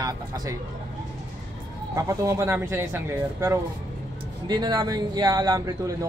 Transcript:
Kasi papatungan pa namin siya ng isang layer, pero hindi na namin ialambre tulad nung